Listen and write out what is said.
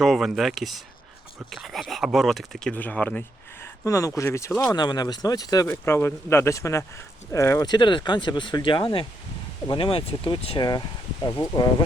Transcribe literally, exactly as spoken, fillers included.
Човен, да, якийсь. Або ротик такий дуже гарний. Ну, нанук вже відцвіла, вона мене весною цвіте, як правило. Да, десь в мене е, оці традесканції блосфельдіани, вони в мене цвітуть е, в, е,.